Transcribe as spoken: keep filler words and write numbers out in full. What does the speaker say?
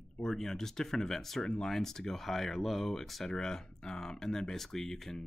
or you know, just different events, certain lines to go high or low, et cetera. Um, and then basically you can